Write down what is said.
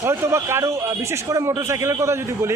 হয়তো বা কারো, বিশেষ করে মোটরসাইকেলের কথা যদি বলি।